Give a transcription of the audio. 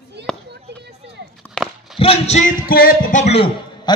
Ranjit Gop Bablu.